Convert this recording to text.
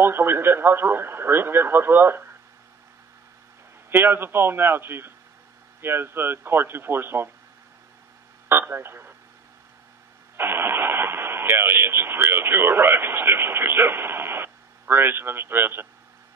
So we can get in touch with him, or he can get in touch with us? He has a phone now, Chief. He has car 24's phone. Thank you. County Engine 302 arriving station 27. Raise Engine 302.